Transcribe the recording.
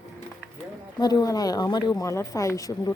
มาดูอะไรอ๋อมาดูหมอนรถไฟชำรุด